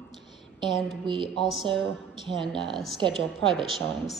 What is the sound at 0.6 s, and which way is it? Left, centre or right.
A woman's voice, centre.